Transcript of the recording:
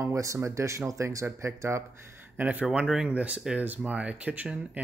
With some additional things I picked up. And if you're wondering, this is my kitchen.